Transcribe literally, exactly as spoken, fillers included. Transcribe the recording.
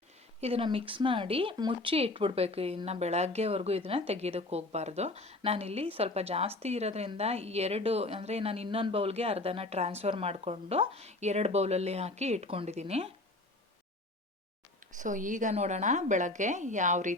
ಇದನ್ನು ಮಿಕ್ಸ್ ಮಾಡಿ ಮುಚ್ಚಿ ಇಟ್ಬಿಡ್ಬೇಕು. ಇನ್ನು ಬೆಳಗ್ಗೆವರೆಗೂ ಇದನ್ನು ತೆಗೆಯೋದಕ್ಕೆ ಹೋಗಬಾರ್ದು. ನಾನಿಲ್ಲಿ ಸ್ವಲ್ಪ ಜಾಸ್ತಿ ಇರೋದ್ರಿಂದ ಎರಡು, ಅಂದರೆ ನಾನು ಇನ್ನೊಂದು ಬೌಲ್ಗೆ ಅರ್ಧನ ಟ್ರಾನ್ಸ್ಫರ್ ಮಾಡಿಕೊಂಡು ಎರಡು ಬೌಲಲ್ಲಿ ಹಾಕಿ ಇಟ್ಕೊಂಡಿದ್ದೀನಿ. ಸೊ ಈಗ ನೋಡೋಣ ಬೆಳಗ್ಗೆ ಯಾವ ರೀತಿ.